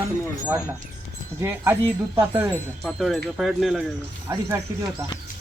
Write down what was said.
वाढला. म्हणजे आधी दूध पातळ यायचं? पातळ यायचं, फॅट नाही लागायचं. आधी फॅट किती होता?